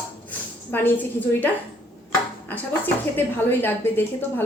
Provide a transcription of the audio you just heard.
বানিয়েছি খিচুড়িটা। আশা করছি খেতে ভালোই লাগবে, দেখে তো ভালো।